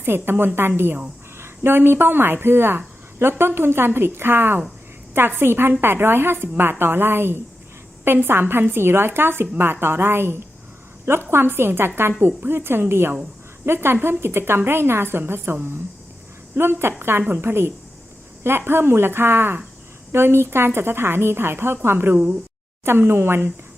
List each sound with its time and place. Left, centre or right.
0.0 s speech: right